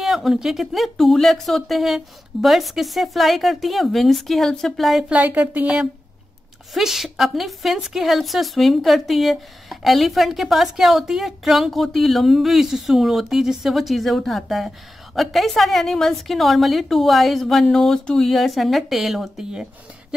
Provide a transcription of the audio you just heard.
हैं उनके कितने 2 लेग्स होते हैं। बर्ड्स किससे फ्लाई करती हैं? विंग्स की हेल्प से फ्लाई करती हैं। फिश अपनी फिन्स की हेल्प से स्विम करती है। एलिफेंट के पास क्या होती है? ट्रंक होती है, लंबी सी सूंड होती है जिससे वो चीजें उठाता है। और कई सारे एनिमल्स की normally 2 eyes, 1 nose, 2 ears and a tail होती है।